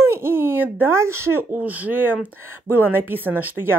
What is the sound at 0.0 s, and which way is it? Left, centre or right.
Speech, right.